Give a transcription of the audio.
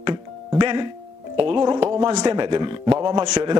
Ben olur olmaz demedim. Babama söyledim.